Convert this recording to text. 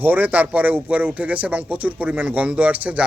ভরে তারপরে উপরে উঠে গেছে এবং প্রচুর পরিমাণ গন্ধ আসছে।